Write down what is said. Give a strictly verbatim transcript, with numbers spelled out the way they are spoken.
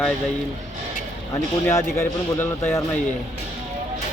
काय जाईल आणि कोणी अधिकारी पण बोलायला तयार नाही आहे.